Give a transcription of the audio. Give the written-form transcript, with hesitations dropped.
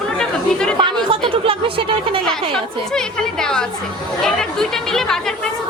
ভিতরে পানি কতটুকু লাগবে সেটা এখানে লেখাই আছে। সবকিছু এখানে দেওয়া আছে। এটা দুইটা মিলে বাজার প্রাইস।